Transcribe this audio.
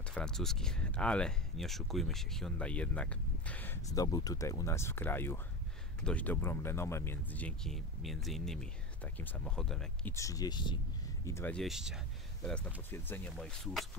Francuskich, ale nie oszukujmy się, Hyundai jednak zdobył tutaj u nas w kraju dość dobrą renomę dzięki między innymi takim samochodem jak i30, i20. Teraz na potwierdzenie moich słów.